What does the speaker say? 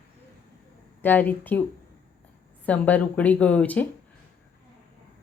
તો આ રીતથી સંભાર ઉકળી ગયો છે.